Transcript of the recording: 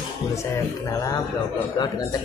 Boleh saya kenalan, bla bla bla dengan.